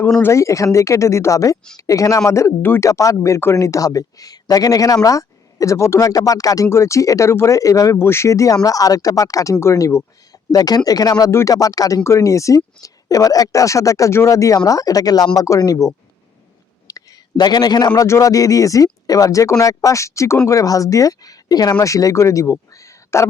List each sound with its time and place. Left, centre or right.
0.2 s speech: left
2.9 s speech: left
6.7 s speech: left
7.9 s speech: left
10.5 s speech: left
11.3 s speech: left
11.5 s speech: left
12.0 s speech: left
16.8 s a sound: left
18.0 s speech: left
22.7 s a sound: left